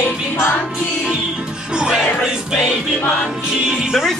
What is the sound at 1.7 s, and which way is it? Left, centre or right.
Speech, centre.